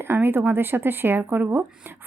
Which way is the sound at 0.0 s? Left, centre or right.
Right.